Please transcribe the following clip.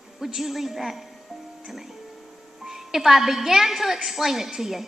Would you leave that to me? If I began to explain it to you,